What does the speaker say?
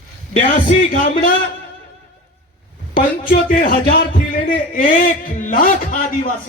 82 ગામના 75,000 થી લઈને 1 લાખ આદિવાસી.